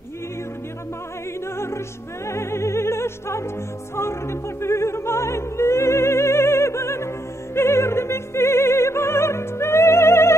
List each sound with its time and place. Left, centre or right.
2.2 s music: left
3.9 s opera: left
7.5 s music: left